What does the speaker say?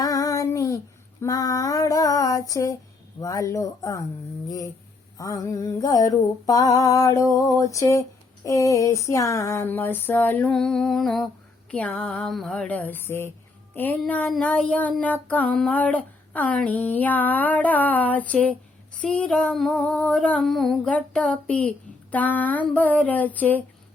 માળા છે. વાલો અંગે અંગ રૂપાળો છે, એ શ્યામ સલુણો ક્યાં મળશે? એના નયન કમળ અણિયાળા છે, શિર મોર મુગટ પીતાંબર છે.